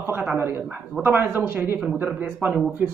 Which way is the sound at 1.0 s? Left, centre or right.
Right.